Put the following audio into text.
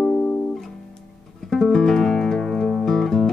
(no speech)